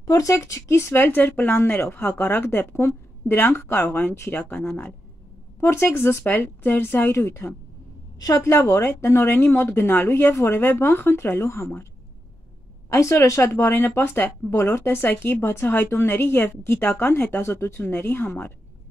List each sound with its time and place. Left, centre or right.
0.0 s speech: left
5.6 s speech: left
7.2 s a woman's voice: left
12.9 s speech: left
14.5 s speech: left